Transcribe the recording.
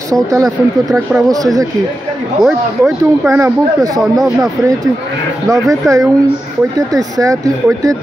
Só o telefone que eu trago para vocês aqui. 81 Pernambuco, pessoal, 9 na frente, 91 87 80.